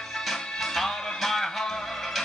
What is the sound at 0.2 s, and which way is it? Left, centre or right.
Music, centre.